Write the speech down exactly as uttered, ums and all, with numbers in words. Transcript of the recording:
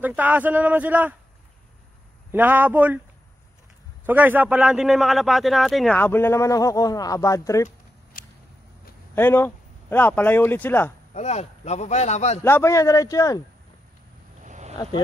Nagtaasan na naman sila. Hinahabol. So guys, ah, palanding na yung mga kalapati natin. Hinahabol na naman ng hawk, oh. Naka-bad trip. Ayun oh. Wala, palayo ulit sila. Ano yan? Laban pa yan, laban. Laban yan, diretso yan. Ah,